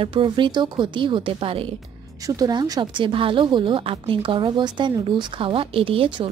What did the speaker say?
প্রভৃত ক্ষতি হতে পারে। সুতরাং সবচেয়ে ভালো হলো আপনি গর্ভাবস্থায় নুডলস খাওয়া এড়িয়ে চলুন।